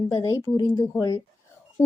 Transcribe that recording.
என்பதை புரிந்து கொள்.